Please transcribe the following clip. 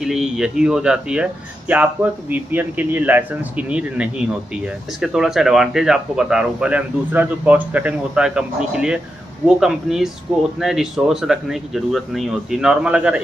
के लिए यही हो जाती है कि आपको एक VPN के लिए लाइसेंस की नीड नहीं होती है। इसके थोड़ा सा एडवांटेज आपको बता रहा हूँ पहले। हम दूसरा जो कॉस्ट कटिंग होता है कंपनी के लिए, वो कंपनीज को उतने रिसोर्स रखने की ज़रूरत नहीं होती। नॉर्मल अगर